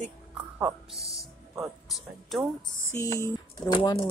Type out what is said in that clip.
Cups, but I don't see the one.